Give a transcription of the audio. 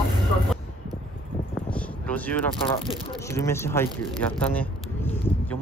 路地裏から昼飯配給やったね。